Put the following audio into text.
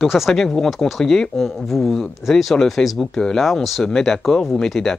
Donc ça serait bien que vous vous rencontriez, vous allez sur le Facebook là, on se met d'accord, vous mettez d'accord.